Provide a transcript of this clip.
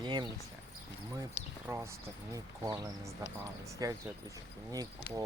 Ємся. Ми просто ніколи не здавались. Я тебе отвечаю, ніколи.